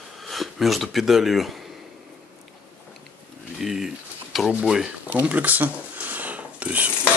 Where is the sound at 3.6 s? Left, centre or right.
Centre.